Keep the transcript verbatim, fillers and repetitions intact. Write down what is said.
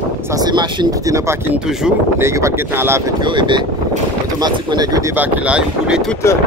Ça c'est machine qui était dans le parking toujours. Nèg yo pas de temps là avec yo, et bien automatiquement nèg yo débarqué là, yo brûlé tout.